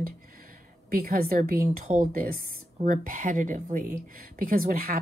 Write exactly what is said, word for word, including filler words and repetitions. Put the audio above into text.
Because they're being told this repetitively. Because what happens